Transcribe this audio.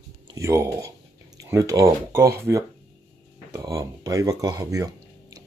Joo. Nyt aamukahvia. Tai aamupäiväkahvia.